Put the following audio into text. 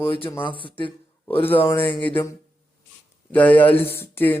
മാസത്തിൽ ഒരു തവണയെങ്കിലും ഡയാലിസിസ്.